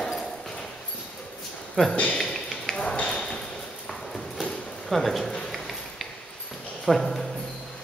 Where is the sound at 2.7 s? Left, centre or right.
Centre.